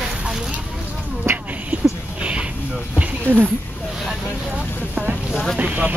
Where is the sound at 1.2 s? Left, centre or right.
Right.